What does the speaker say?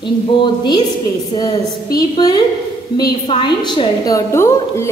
In both these places, people may find shelter to live.